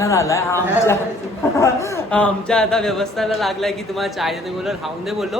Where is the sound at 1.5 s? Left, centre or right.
Centre.